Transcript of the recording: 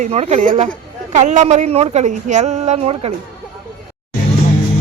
ನೋಡ್ಕೊಳ್ಳಿ ಎಲ್ಲ, ಕಳ್ಳ ಮರಿ ನೋಡ್ಕೊಳ್ಳಿ, ಎಲ್ಲ ನೋಡ್ಕೊಳ್ಳಿ.